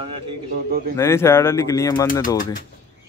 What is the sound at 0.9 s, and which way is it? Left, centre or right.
Speech, centre.